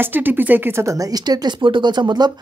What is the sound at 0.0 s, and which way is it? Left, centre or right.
Speech, right.